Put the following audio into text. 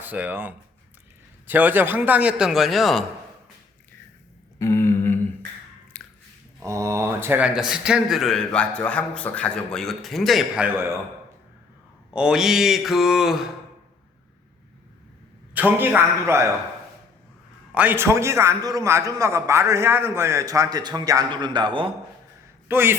왔어요. 제가 어제 황당했던 건요. 제가 이제 스탠드를 놨죠. 한국서 가져온 거. 이거 굉장히 밝아요. 전기가 안 들어와요. 아니, 전기가 안 들어오면 아줌마가 말을 해야 하는 거예요. 저한테 전기 안 들어온다고. 또 이